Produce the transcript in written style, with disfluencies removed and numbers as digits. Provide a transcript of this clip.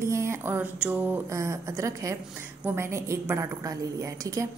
लिए हैं और जो अदरक है वो मैंने एक बड़ा टुकड़ा ले लिया है, ठीक है।